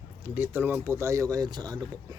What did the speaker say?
Dito naman po tayo ngayon sa ano po.